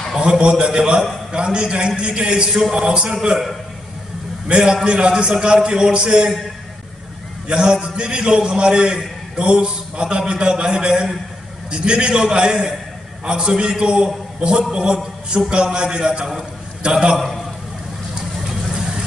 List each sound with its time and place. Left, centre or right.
0.2 s a man's voice: right
4.8 s a man's voice: right
7.4 s a man's voice: centre
18.7 s vehicle: centre